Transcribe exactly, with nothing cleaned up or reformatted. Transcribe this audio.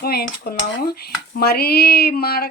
వేయించుకుందాము. మరీ మాడ.